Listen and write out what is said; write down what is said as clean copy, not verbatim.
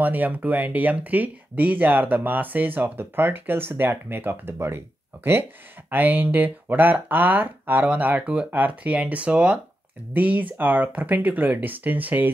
M2 and M3. These are the masses of the particles that make up the body. Okay, and what are R, R1, R2, R3 and so on? These are perpendicular distances.